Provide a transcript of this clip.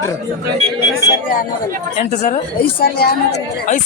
8 sir. 5.